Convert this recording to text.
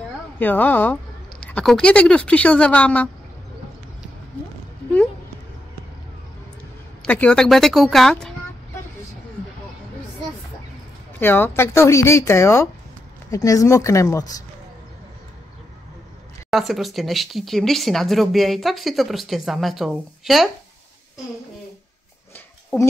Jo. A koukněte, kdo přišel za váma. Hm? Tak jo, tak budete koukat? Jo, tak to hlídejte, jo? Ať nezmokne moc. Já se prostě neštítím, když si nadroběj, tak si to prostě zametou, že? U mě